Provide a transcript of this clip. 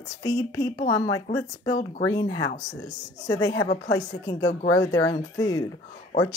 Let's feed people. I'm like, let's build greenhouses so they have a place they can go grow their own food, or